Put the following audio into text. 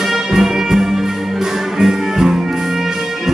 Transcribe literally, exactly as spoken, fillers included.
(no speech)